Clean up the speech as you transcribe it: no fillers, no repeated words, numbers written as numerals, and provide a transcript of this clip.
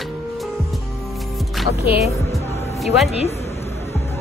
Okay. You want this?